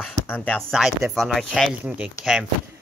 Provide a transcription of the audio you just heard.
An der Seite von euch Helden gekämpft.